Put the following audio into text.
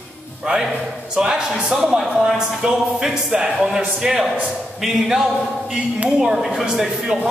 Right? So actually, some of my clients don't fix that on their scales, meaning they'll eat more because they feel hungry.